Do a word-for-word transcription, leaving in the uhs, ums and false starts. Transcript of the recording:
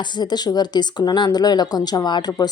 అయితే షుగర్ తీసుకున్నాను. అందులో ఇలా కొంచెం వాటర్ పోసి.